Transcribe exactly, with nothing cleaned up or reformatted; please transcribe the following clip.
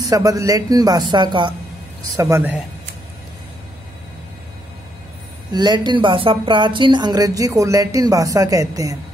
शब्द लैटिन भाषा का शब्द है। लैटिन भाषा, प्राचीन अंग्रेजी को लैटिन भाषा कहते हैं।